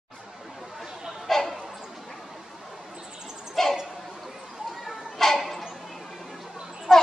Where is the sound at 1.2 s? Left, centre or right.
Centre.